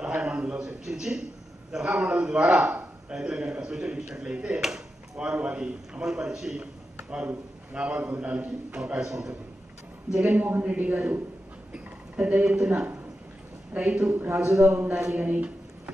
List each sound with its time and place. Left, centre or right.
0.0 s a sound: centre
0.4 s a man's voice: centre
0.8 s speech: centre
2.7 s a sound: right
3.2 s speech: centre
5.2 s a man's voice: centre
10.5 s a woman's voice: right
11.7 s a sound: right
12.6 s a woman's voice: right
15.0 s speech: centre
15.2 s a woman's voice: right